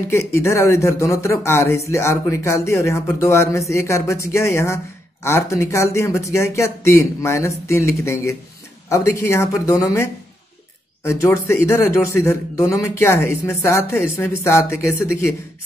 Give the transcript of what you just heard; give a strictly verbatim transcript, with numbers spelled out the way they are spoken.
के इधर और इधर दोनों तरफ आर है, इसलिए आर को निकाल दिया और यहाँ पर दो आर में से एक आर बच गया है, यहाँ आर तो निकाल दिए, बच गया है क्या तीन, माइनस तीन लिख देंगे। अब देखिए यहाँ पर दोनों में जोड़ से इधर और जोड़ से इधर दोनों में क्या है, इसमें सात है, इसमें भी सात है। कैसे देखिए।